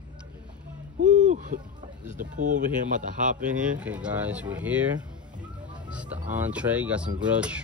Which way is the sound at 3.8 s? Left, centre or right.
Centre.